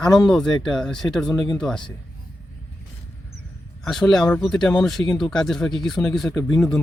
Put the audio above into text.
আনন্দ যে একটা, সেটার জন্য কিন্তু আসে। আসলে আমরা প্রতিটা মানুষই কিন্তু কাজের ফাঁকে কিছু না কিছু একটা বিনোদন।